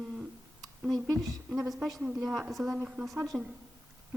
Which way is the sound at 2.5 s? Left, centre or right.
Centre.